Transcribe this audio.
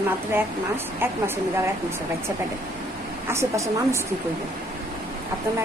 মাত্র এক মাস, এক মাসের মধ্যে আবার এক মাসের বাচ্চা পেটে, আশেপাশে মানুষ কি করবে? আপনার?